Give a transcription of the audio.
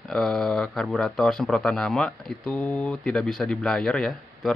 Karburator semprotan hama itu tidak bisa di blayer ya. Itu